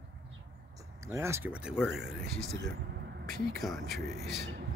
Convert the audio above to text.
I asked her what they were, and she said they're pecan trees.